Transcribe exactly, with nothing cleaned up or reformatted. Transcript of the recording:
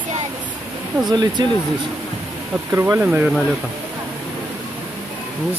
Ну, залетели здесь. Открывали, наверное, летом. Не